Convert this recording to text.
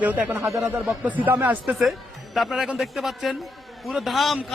যেহেতু এখন হাজার হাজার ভক্ত শ্রীধামে আসতেছে, তা আপনারা এখন দেখতে পাচ্ছেন পুরো ধাম।